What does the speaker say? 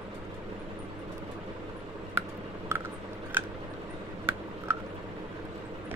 (no speech)